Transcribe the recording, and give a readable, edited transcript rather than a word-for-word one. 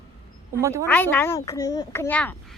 엄마한테 화냈어? 아니, 나는 그냥.